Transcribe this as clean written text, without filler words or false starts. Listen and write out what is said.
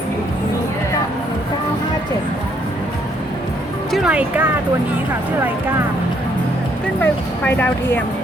1957 ชื่อไลกาตัวนี้ค่ะ ชื่อไลกา ขึ้นไปดาวเทียม